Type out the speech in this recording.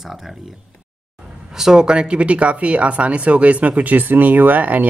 साथ आ रही है। सो कनेक्टिविटी काफ़ी आसानी से हो गई, इसमें कुछ इशू नहीं हुआ है। एंड।